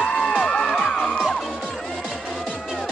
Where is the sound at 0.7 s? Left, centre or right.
Centre.